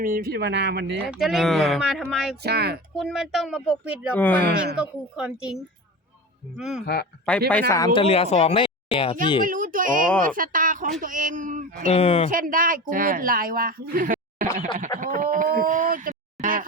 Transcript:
มีพี่มานาวันนี้ จะรีบลงมาทำไมคุณ ใช่ คุณไม่ต้องมาปกปิดหรอก เออ ความจริงก็คือความจริง ครับ ไปสามจะเหลือสองได้เนี่ยพี่ ยังไม่รู้ตัวเองว่าชะตาของตัวเอง เออ เช่นได้กู ใช่ งืดหลายว่ะโอ้จะให้